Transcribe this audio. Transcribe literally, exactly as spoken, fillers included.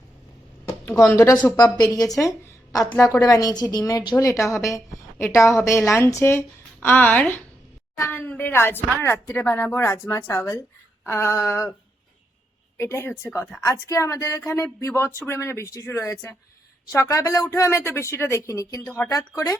গন্ধটা সুপার বেরিয়েছে। পাতলা করে বানিয়েছি ডিমের ঝোল, এটা হবে এটা হবে লাঞ্চে। আর আনবে রাজমা, রাত্রিরে বানাবো রাজমা চাওয়াল। আহ, এটাই হচ্ছে কথা। আজকে আমাদের এখানে বিভৎস পরিমাণে বৃষ্টি শুরু হয়েছে। সকালবেলা উঠেও আমি এত বৃষ্টিটা দেখিনি, কিন্তু হঠাৎ করে।